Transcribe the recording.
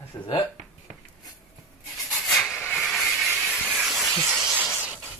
This is it.